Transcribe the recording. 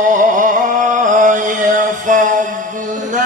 الله فضلا.